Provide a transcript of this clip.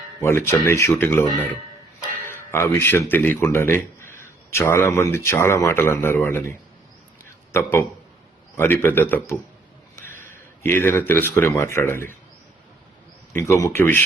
వాళ్ళు చెన్నై షూటింగ్లో ఉన్నారు. ఆ విషయం తెలియకుండానే చాలామంది చాలా మాటలు అన్నారు వాళ్ళని. తప్పు, అది పెద్ద తప్పు. ఏదైనా తెలుసుకుని మాట్లాడాలి. ఇంకో ముఖ్య విషయం.